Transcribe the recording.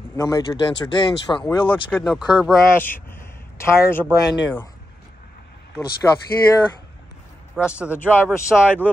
No major dents or dings. Front wheel looks good, no curb rash. Tires are brand new. Little scuff here. Rest of the driver's side, little